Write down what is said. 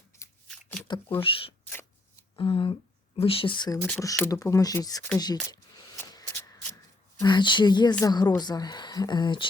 Також вищі сили, прошу, допоможіть, скажіть, чи є загроза, чи